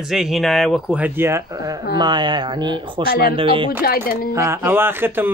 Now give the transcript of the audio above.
زي هنا وەکو هەدیە مایە، یعنی خۆشمان دەوێ. أبو جايبه من مكة. ئەوە ختم.